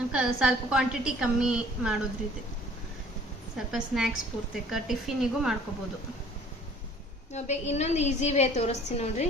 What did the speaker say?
ಸ್ವಲ್ಪ ಕ್ವಾಂಟಿಟಿ ಕಮ್ಮಿ ಮಾಡೋದ್ರಿದು ಸ್ವಲ್ಪ ಸ್ನ್ಯಾಕ್ಸ್ ಪೂರ್ತಿಕ ಟಿಫಿನಿಗೂ ಮಾಡ್ಕೋಬೋದು. ಇನ್ನೊಂದು ಈಸಿ ವೇ ತೋರಿಸ್ತೀನಿ ನೋಡ್ರಿ.